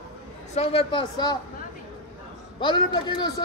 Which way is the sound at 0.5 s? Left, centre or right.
Centre.